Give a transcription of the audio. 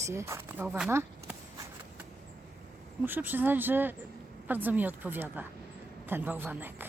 Bałwana. Muszę przyznać, że bardzo mi odpowiada ten bałwanek.